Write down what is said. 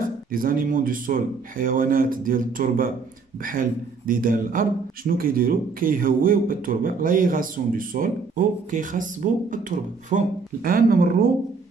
Les animaux du sol، الحيوانات ديال التربة بحال ديدان الأرض، شنو كيديروا؟ كيهويو التربة، l'aération du sol، أو كيخصبوا التربة. مفهوم؟ الآن نمروا.